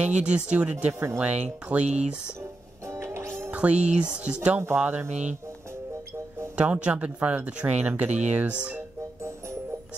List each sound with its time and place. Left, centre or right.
0.0 s speech: centre
2.9 s music: right
3.5 s speech: centre
6.5 s speech: centre